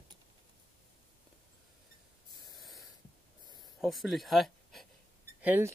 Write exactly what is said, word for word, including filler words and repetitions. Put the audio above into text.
Hoffentlich hält.